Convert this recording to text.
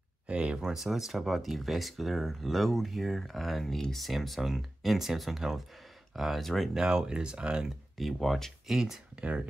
Hey everyone, so let's talk about the vascular load here on the Samsung, in Samsung Health. So right now it is on the Watch 8, or